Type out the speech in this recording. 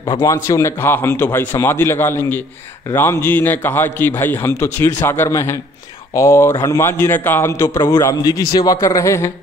भगवान शिव ने कहा हम तो भाई समाधि लगा लेंगे। राम जी ने कहा कि भाई हम तो क्षीर सागर में हैं, और हनुमान जी ने कहा हम तो प्रभु राम जी की सेवा कर रहे हैं।